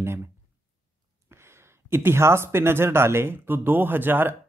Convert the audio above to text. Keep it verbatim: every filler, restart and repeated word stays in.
में। इतिहास पे नजर डालें तो दो हज़ार।